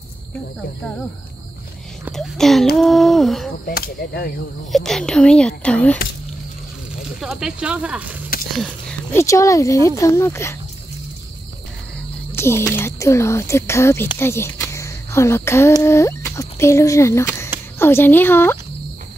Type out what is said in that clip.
Ta lô. Ta đâu mới giờ tàu. Bây cho là để tao nó cả. Chị tôi lo tôi khớ bị ta gì. Họ là khớ ở bên lúc này nó. Ở nhà này họ.